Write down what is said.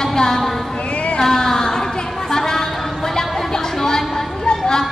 Talagang parang walang kondisyon.